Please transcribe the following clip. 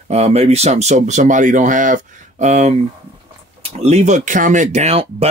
Maybe something somebody don't have. Leave a comment down